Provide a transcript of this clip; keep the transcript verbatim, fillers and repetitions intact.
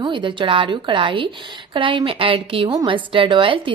हूँ। इधर चढ़ा रही हूँ कढ़ाई। कढ़ाई में ऐड की हूँ मस्टर्ड ऑयल।